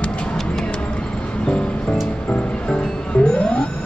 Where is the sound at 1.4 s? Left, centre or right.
Left.